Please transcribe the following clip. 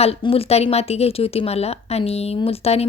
मुलतानी माती घ्यायची होती मला आणि मुलतानी.